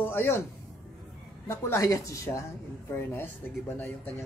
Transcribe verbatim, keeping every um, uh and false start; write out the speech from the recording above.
Ayun. Nakulayan siya, in fairness. Nag-iba na yung kanyang